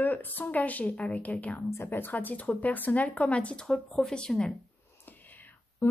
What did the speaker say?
S'engager avec quelqu'un. Donc ça peut être à titre personnel comme à titre professionnel.